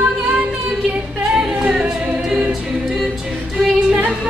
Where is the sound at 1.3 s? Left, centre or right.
Centre.